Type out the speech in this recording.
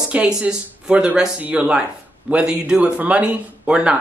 Cases, for the rest of your life, whether you do it for money or not.